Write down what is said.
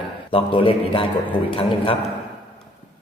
ล็อกตัวเลขนี้ได้กดโฮอีกครั้งหนึ่งครับ